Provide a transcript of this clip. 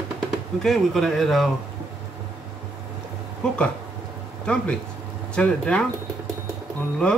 Okay, we're gonna add our puka dumplings. Turn it down on low.